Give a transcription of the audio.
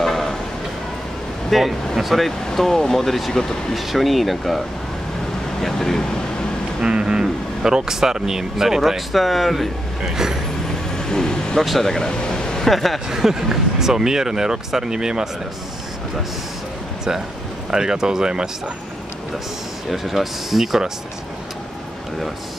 で、それとモデル仕事と一緒になんかやってる。うんうん。ロックスターになりたい。そう、ロックスター、うん、ロックスターだから。そう見えるね、ロックスターに見えますね。あざっす。じゃあ、ありがとうございました。あざっす。よろしくお願いします。ニコラスです。ありがとうございます。